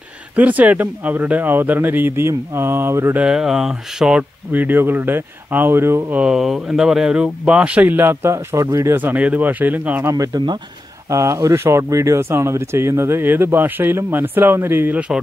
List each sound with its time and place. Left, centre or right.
0.4 s speech: centre
3.2 s speech: centre
4.5 s speech: right
6.1 s speech: centre; by 8.6 s right
8.9 s speech: right
10.0 s speech: right